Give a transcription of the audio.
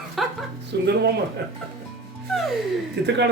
सुंदर मामा तिथं काढ.